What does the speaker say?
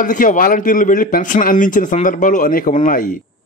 వద్దకే వాలంటీర్లు వెళ్లి పెన్షన్ అందించిన సందర్భాలు అనేక ఉన్నాయి.